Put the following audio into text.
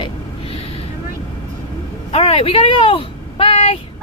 All right, we gotta go. Bye.